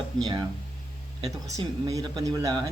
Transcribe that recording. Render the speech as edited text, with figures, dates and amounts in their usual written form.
Niya, eto kasi mahirap paniwalaan.